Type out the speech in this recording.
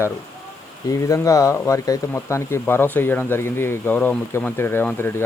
ఈ విధంగా వారికి అయితే మొత్తానికి భరోసా ఇవ్వడం జరిగింది గౌరవ ముఖ్యమంత్రి రేవంత్ రెడ్డి గారు.